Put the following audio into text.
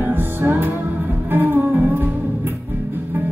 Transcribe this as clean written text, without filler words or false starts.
So.